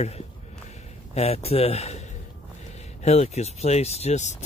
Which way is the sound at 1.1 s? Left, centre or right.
Left.